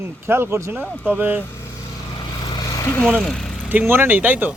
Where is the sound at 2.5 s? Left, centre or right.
Left.